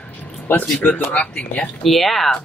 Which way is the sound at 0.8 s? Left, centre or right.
Left.